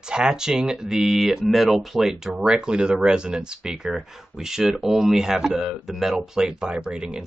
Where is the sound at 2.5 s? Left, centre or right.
Centre.